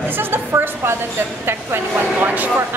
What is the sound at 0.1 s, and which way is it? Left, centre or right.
Speech, right.